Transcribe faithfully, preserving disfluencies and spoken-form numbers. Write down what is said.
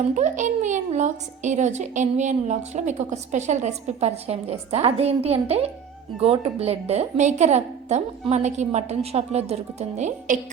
To NVN vlogs. ఈరోజు NVN వ్లాగ్స్లో మీకు ఒక స్పెషల్ రెసిపీ పరిచయం చేస్తా. అదేంటి అంటే గోటు బ్లడ్, మేక రక్తం మనకి మటన్ షాప్లో దొరుకుతుంది. ఎక్కువ.